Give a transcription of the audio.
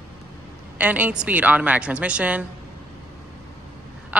An 8-speed automatic transmission, a